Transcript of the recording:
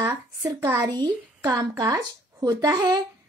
सरकारी कामकाज होता है।